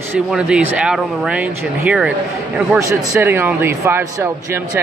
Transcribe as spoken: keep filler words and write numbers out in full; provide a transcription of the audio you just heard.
See one of these out on the range and hear it. And of course, it's sitting on the five cell Gemtech.